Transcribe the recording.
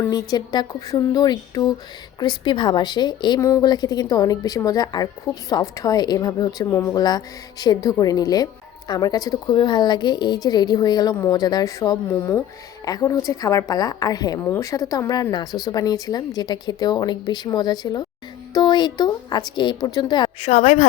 নিচেরটা খুব সুন্দর একটু ক্রিস্পি ভাব আসে। এই মোমোগুলো খেতে কিন্তু অনেক বেশি মজা আর খুব সফট হয় এভাবে হচ্ছে মোমোগুলা সেদ্ধ করে নিলে। আমার কাছে তো খুবই ভালো লাগে। এই যে রেডি হয়ে গেল মজাদার সব মোমো। এখন হচ্ছে খাবার পালা। আর হ্যাঁ, মোমোর সাথে তো আমরা নাসোসও বানিয়েছিলাম, যেটা খেতেও অনেক বেশি মজা ছিল। তো এই তো আজকে এই পর্যন্ত। সবাই ভালো।